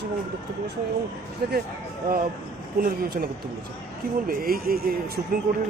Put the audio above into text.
এবং বিদগ্ধ করেছে এবং সেটাকে পুনর্বিবেচনা করতে বলেছে। কি বলবে এই সুপ্রিম কোর্টের?